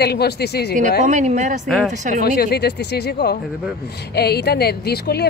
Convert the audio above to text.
Λοιπόν στη σύζυγο. Την επόμενη μέρα στην Θεσσαλονίκη. Αφοσιωθείτε στη σύζυγο. Δεν πρέπει. Ήτανε δύσκολη.